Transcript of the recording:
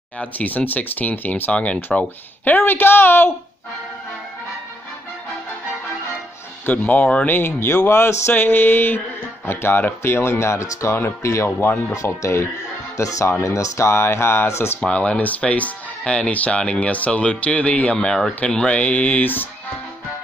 Season 16 theme song intro. Here we go! Good morning, USA! I got a feeling that it's gonna be a wonderful day. The sun in the sky has a smile on his face, and he's shining a salute to the American race.